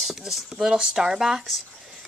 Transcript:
This little star box.